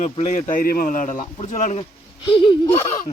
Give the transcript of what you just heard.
பிள்ளைங்க தைரியமாக விளையாடலாம். பிடிச்சி விளையாடுங்க.